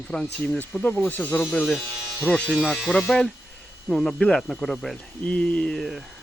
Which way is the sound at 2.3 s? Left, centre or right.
Centre.